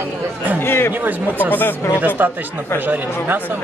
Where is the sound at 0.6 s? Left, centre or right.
Left.